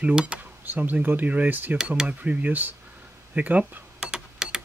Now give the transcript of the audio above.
Loop. Something got erased here from my previous hiccup.